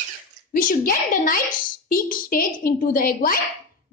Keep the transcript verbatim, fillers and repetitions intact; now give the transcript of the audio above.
We should get the nice peak stage into the egg white.